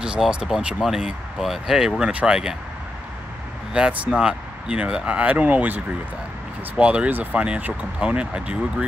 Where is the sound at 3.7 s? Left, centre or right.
Centre.